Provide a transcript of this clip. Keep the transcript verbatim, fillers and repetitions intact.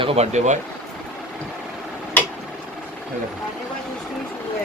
দেখো birthday boy.